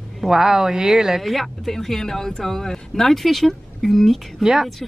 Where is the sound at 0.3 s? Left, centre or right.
Centre.